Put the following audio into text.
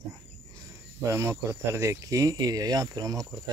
Vamos a cortar de aquí y de allá, pero vamos a cortar.